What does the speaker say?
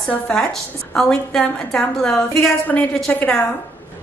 Sofetch. I'll link them down below if you guys wanted to check it out.